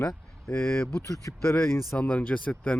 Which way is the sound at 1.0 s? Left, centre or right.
Left.